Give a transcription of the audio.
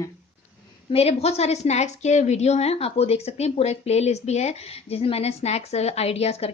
मेरे बहुत सारे स्नैक्स के वीडियो हैं, आप वो देख सकते हैं। पूरा एक प्लेलिस्ट भी है जिसमें मैंने स्नैक्स आइडियाज़ करके।